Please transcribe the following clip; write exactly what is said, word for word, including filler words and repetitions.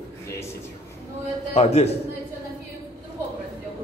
Десять. Ну, это, А, десять. Знаете, она в другом разделе.